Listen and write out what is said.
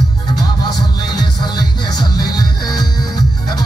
बाबा सल्लैले सल्लैले सल्लैले।